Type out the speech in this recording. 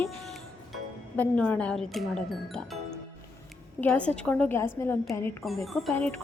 ಬನ್ನಿ ನೋಡೋಣ ಯಾವ ರೀತಿ ಮಾಡೋದು ಅಂತ. ಗ್ಯಾಸ್ ಹಚ್ಕೊಂಡು ಗ್ಯಾಸ್ ಮೇಲೆ ಒಂದು ಪ್ಯಾನ್ ಇಟ್ಕೊಬೇಕು. ಪ್ಯಾನ್.